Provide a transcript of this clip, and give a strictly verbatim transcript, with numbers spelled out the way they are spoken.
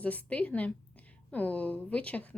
Застигне, ну, вичахне.